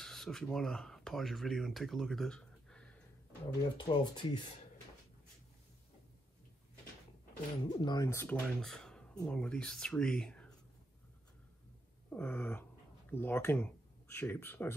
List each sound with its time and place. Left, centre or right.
0.0 s speech: centre
3.4 s speech: centre
7.7 s speech: centre
12.1 s speech: centre